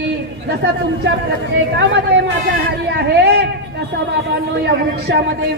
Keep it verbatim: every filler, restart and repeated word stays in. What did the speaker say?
जसा तुमच्या प्रत्येकामध्ये माझा हरी आहे, तसा बाबांनो या वृक्षामध्ये.